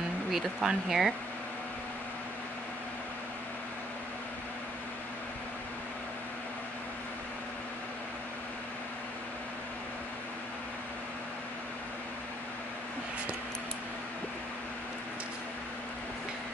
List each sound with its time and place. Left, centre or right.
0.3 s speech: centre